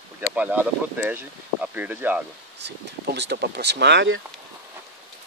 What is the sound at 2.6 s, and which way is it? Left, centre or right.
Speech, right.